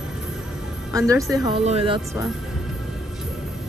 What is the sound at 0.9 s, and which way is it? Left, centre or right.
Speech, centre.